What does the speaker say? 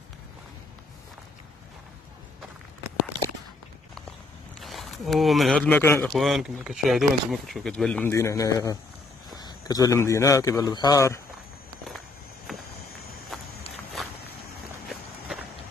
ومن هذا المكان الاخوان كما كتشاهدوا أنتم كتشوفوا كتبان المدينة هنايا، كتبان المدينة، كيبان البحر.